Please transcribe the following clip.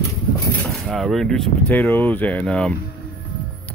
We're gonna do some potatoes and.